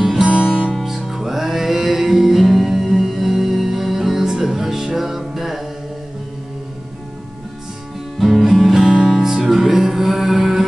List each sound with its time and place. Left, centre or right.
0.2 s music: right
0.7 s music: centre
8.2 s music: centre